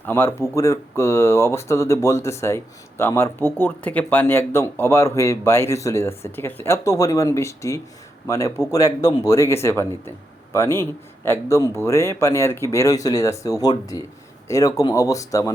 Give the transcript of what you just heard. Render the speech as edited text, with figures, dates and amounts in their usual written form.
আমার পুকুরের অবস্থা যদি বলতে চাই, তো আমার পুকুর থেকে পানি একদম ওভার হয়ে বাইরে চলে যাচ্ছে, ঠিক আছে। এত পরিমাণ বৃষ্টি, মানে পুকুর একদম ভরে গেছে পানিতে, পানি একদম ভরে পানি আর কি বের হয়ে চলে যাচ্ছে উপর দিয়ে, এরকম অবস্থা।